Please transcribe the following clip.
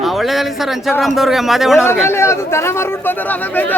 ಒಳ್ಳೇದಾಗಲಿ ಸರ್ ಅಂಚಗ್ರಾಮದವ್ರಿಗೆ, ಮಾದೇವಣ್ಣವ್ರಿಗೆ. ದನ ಮಾರ್ಬಿಟ್ಟು ಬಂದಾರ.